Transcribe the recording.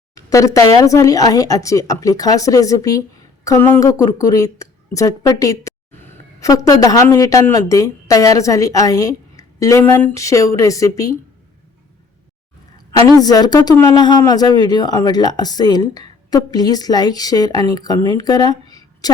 तर तयार झाली आहे आजची आपली खास रेसिपी, खमंग कुरकुरीत झटपटीत फक्त 10 मिनिटांमध्ये तयार झाली आहे लेमन शेव रेसिपी. आणि जर का तुम्हाला हा माझा व्हिडिओ आवडला असेल तर please like, share आणि कमेंट करा.